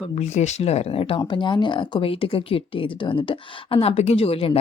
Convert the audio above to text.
പബ്ലിക്കേഷനിലുമായിരുന്നു കേട്ടോ. അപ്പം ഞാൻ കുവൈറ്റൊക്കെ ക്വിറ്റ് ചെയ്തിട്ട് വന്നിട്ട് അന്ന് അപ്പയ്ക്കും ജോലി ഉണ്ടായിരുന്നു.